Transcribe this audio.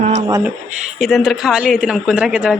ಒಂದು ಇದಂತ್ರ ಖಾಲಿ ಐತಿ ನಮ್ಗೆ ಕುಂದ್ರಾಕ.